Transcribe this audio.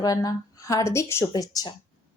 सर्वांना हार्दिक शुभेच्छा.